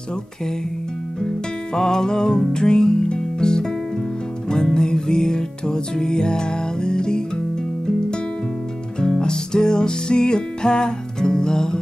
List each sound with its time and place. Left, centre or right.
1.2 s music: centre
9.2 s music: centre